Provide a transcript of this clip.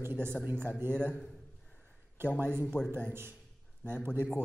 Aqui dessa brincadeira, que é o mais importante, né? Poder correr.